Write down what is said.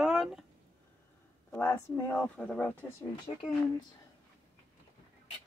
Done. The last meal for the rotisserie chickens.